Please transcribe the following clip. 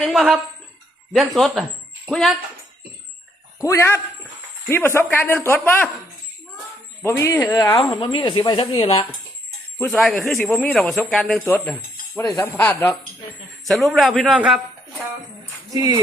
ยังบ่ครับ เรื่องตดน่ะครูยักษ์ ครูยักษ์มีประสบการณ์เรื่องตดบ่ บ่มีเออเอาบ่มีก็สิไปสักนี่ละ ผู้ซอยก็คือสิบ่มีดอกประสบการณ์เรื่องตดน่ะบ่ได้สัมภาษณ์ดอก สรุปแล้วพี่น้องครับ ที่